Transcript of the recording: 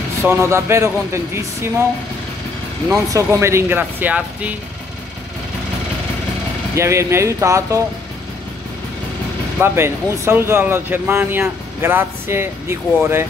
Sono davvero contentissimo, non so come ringraziarti di avermi aiutato. Va bene, un saluto dalla Germania, grazie di cuore.